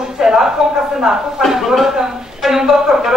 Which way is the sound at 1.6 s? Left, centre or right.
Centre.